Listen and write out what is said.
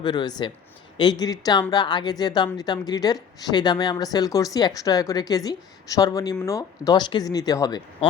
রয়েছে। এই গ্রিডটা আমরা আগে যে দাম নিতাম গ্রিডের, সেই দামে আমরা সেল করছি 100 টাকা করে কেজি। সর্বনিম্ন 10 কেজি নিতে হবে।